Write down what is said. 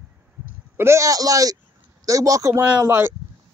But they act like, they walk around like